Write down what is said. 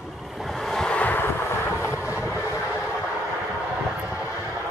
(no speech)